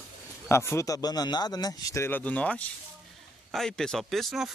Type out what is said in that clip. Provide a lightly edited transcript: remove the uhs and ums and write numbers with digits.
A fruta bananada, né? Estrela do Norte. Aí, pessoal, pensa numa